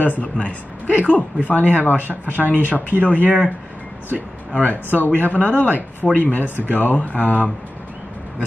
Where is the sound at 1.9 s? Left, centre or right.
Right.